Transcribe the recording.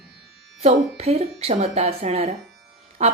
चौफेर क्षमता असणारा.